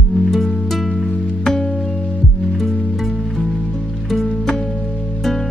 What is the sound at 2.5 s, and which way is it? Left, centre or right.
Music, centre.